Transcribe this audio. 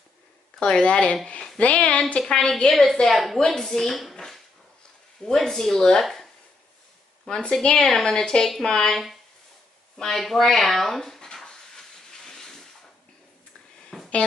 Color that in. Then to kind of give it that woodsy look, once again, I'm going to take my brown and